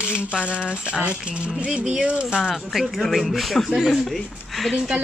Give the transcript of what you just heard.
Para sa aking video. Sa cake ring. Baling ka.